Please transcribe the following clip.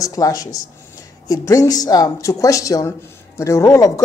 Clashes. It brings to question the role of